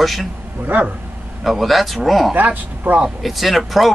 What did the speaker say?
Whatever. No, well, that's wrong. That's the problem. It's inappropriate.